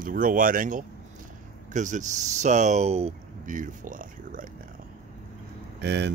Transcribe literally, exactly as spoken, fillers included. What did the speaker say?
The real wide angle, because it's so beautiful out here right now. And